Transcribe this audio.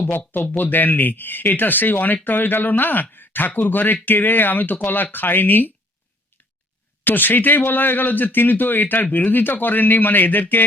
বক্তব্য দেননি। এটা সেই অনেকটা হয়ে গেল না, ঠাকুর ঘরে কেড়ে আমি তো কলা খাইনি। তো সেইটাই বলা হয়ে গেল যে তিনি তো এটার বিরোধিতা করেননি, মানে এদেরকে।